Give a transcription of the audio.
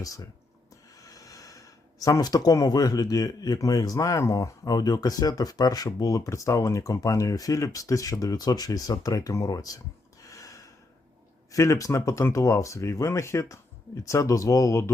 Часи. Саме в такому вигляді, як ми їх знаємо, аудіокасети вперше були представлені компанією Philips в 1963 році. Philips не патентував свій винахід, і це дозволило